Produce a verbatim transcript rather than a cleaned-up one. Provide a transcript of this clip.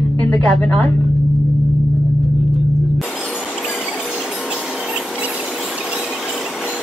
In the cabin are.